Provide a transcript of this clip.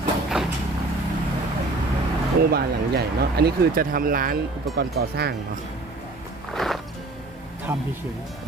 โอ้บ้านหลังใหญ่เนาะ อันนี้คือจะทำร้านอุปกรณ์ก่อสร้างเหรอ ทำเฉย